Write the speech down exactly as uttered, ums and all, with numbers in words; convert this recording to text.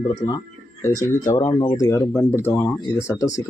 பயன்படுத்தலாம். தயவு செஞ்சு தவறான நோக்கத்துக்கு யாரும் பயன்படுத்த வேணாம். இது சட்ட சிக்கல்.